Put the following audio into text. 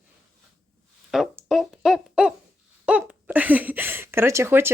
Оп, оп, оп, оп, оп. Коротше, хоче.